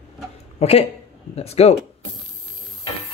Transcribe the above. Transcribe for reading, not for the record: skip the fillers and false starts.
Okay, let's go.